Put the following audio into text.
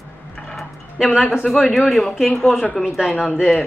でもなんかすごい料理も健康食みたいなんで。